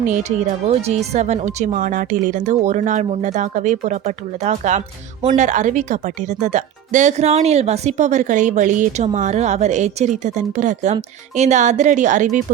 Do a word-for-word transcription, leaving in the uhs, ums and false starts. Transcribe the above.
நேற்று இரவு G seven உச்சி மாநாட்டில் இருந்து ஒரு நாள் முன்னதாகவே புறப்பட்டுள்ளதாக முன்னர் அறிவிக்கப்பட்டிருந்தது. தெஹ்ரானில் வசிப்பவர்களை வெளியேற்றுமாறு அவர் எச்சரித்ததன் பிறகு இந்த அதிரடி அறிவிப்பு.